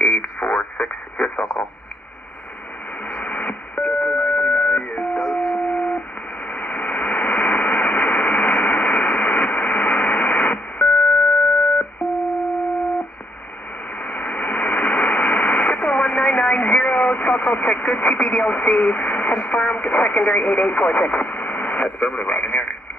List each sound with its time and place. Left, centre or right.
0.0 s radio: left
3.1 s radio: left
5.3 s a sound: left
6.5 s radio: left
14.0 s radio: left